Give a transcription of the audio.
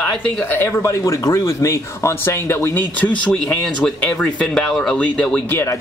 I think everybody would agree with me on saying that we need two sweet hands with every Finn Balor Elite that we get. I